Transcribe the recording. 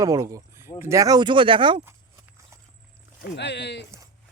বড় গো, দেখাও, উঁচু করে দেখাও।